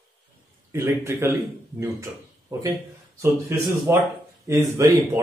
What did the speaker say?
Electrically neutral. Okay, so this is what is very important.